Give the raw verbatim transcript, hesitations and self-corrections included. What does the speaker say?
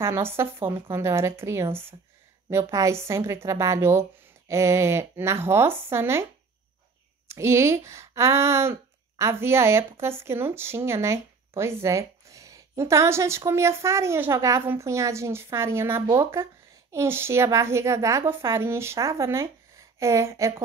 A nossa fome quando eu era criança. Meu pai sempre trabalhou é, na roça, né? E ah, havia épocas que não tinha, né? Pois é. Então a gente comia farinha, jogava um punhadinho de farinha na boca, enchia a barriga d'água, a farinha inchava, né? É, é.